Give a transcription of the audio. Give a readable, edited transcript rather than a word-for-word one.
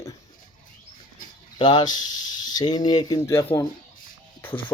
Plus সেই নিয়ে কিন্তু এখন।